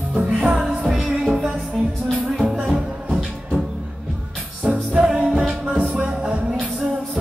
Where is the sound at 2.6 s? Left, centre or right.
Centre.